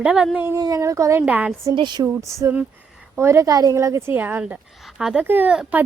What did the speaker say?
ഇവിടെ വന്നു കഴിഞ്ഞാൽ ഞങ്ങൾ കുറേ ഡാൻസിന്റെ ഷൂട്ട്സും ഓരോ കാര്യങ്ങളൊക്കെ ചെയ്യാറുണ്ട്. അതൊക്കെ.